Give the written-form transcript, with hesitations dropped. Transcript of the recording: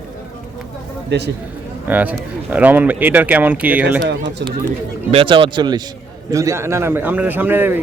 দেশি। আচ্ছা রমন ভাই, এটার কেমন কি হলে? বেচা 45। যদি না না, আপনাদের সামনে।